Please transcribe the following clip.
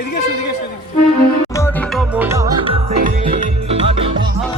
এদিকে এসো, এদিকে এসো, এদিকে।